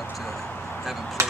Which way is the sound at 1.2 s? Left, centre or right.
Right.